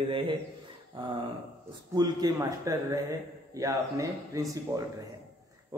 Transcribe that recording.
रहे, स्कूल के मास्टर रहे या अपने प्रिंसिपल रहे।